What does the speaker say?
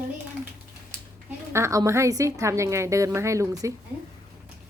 อ่ะเอามาให้สิทำยังไงเดินมาให้ลุงสิ